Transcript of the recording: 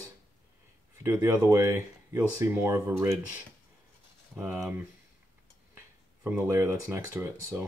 If you do it the other way, you'll see more of a ridge from the layer that's next to it. So.